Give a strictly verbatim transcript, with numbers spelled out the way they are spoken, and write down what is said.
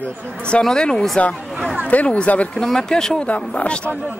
Sono delusa, delusa perché non mi è piaciuta, basta.